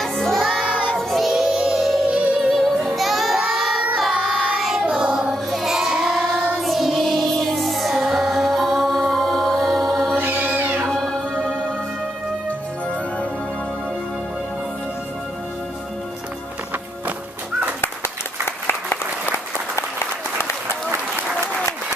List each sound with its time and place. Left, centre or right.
0.0 s music: centre
2.0 s music: right
2.5 s music: centre
3.0 s child singing: centre
4.1 s child singing: centre
5.3 s music: centre
10.1 s music: right
10.9 s music: centre
18.7 s applause: left